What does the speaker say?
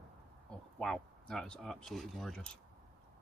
Oh wow, that is absolutely gorgeous.